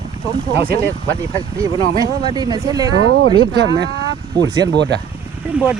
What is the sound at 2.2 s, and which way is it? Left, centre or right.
Speech, centre.